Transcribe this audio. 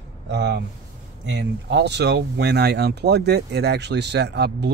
And also, when I unplugged it, it actually set up blue.